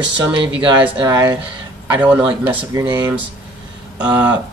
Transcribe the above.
There's so many of you guys, and I don't want to like mess up your names.